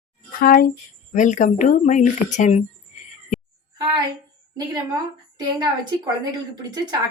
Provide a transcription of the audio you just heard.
Hi, welcome to Mayilu kitchen. Hi, இன்றைக்கி நம்ம தேங்காய் வச்சு குழந்தைகளுக்கு பிடிச்ச.